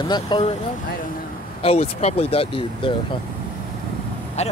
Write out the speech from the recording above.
In that car right now? I don't know. Oh, it's probably that dude there, huh?